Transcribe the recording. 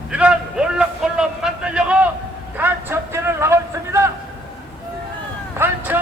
이런 월락골로 만들려고 간첩질을 하고 있습니다. 간첩.